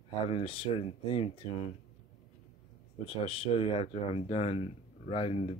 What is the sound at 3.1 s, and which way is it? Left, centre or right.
Speech, left.